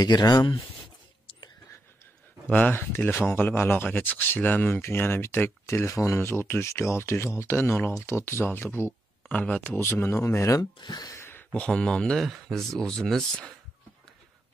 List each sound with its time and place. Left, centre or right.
0.0 s speech: left
2.5 s speech: left
5.9 s speech: left
7.9 s speech: left
9.3 s speech: centre
9.8 s speech: left
10.8 s speech: left
11.1 s a sound: left
11.5 s speech: centre